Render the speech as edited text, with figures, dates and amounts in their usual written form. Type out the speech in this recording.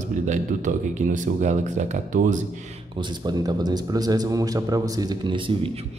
Acessibilidade do toque aqui no seu Galaxy A14. Como vocês podem estar fazendo esse processo, eu vou mostrar para vocês aqui nesse vídeo.